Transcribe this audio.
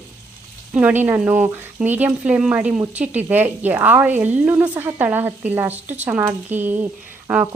ನೋಡಿ, ನಾನು medium flame ಮಾಡಿ ಮುಚ್ಚಿಟ್ಟಿದ್ದೆ. ಎಲ್ಲೂ ಸಹ ತಳ ಹತ್ತಿಲ್ಲ, ಅಷ್ಟು ಚೆನ್ನಾಗಿ.